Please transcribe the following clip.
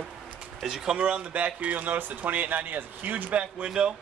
As you come around the back here, you'll notice the 2890 has a huge back window.